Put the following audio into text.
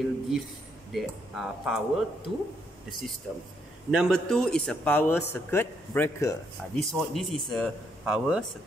Give the power to the system. Number two is a power circuit breaker. This is a power circuit.